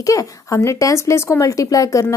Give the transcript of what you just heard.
ठीक है, हमने टेंस प्लेस को मल्टीप्लाई करना।